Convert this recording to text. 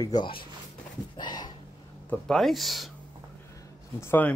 We got the base, some foam.